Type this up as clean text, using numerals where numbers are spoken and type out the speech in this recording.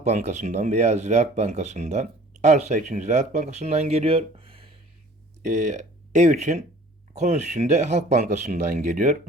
Bankası'ndan veya Ziraat Bankası'ndan, arsa için Ziraat Bankası'ndan geliyor. Ev için, konut için de Halk Bankası'ndan geliyor.